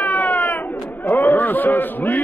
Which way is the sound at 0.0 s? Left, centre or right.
Left.